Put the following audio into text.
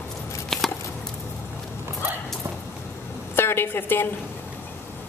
30-15.